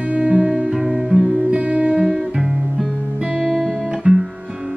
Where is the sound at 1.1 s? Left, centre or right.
Centre.